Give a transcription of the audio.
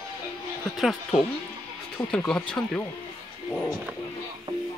테트라스톰, 스톰탱크 합체한대요. 오.